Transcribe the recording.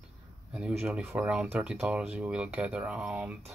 And usually for around $30 you will get around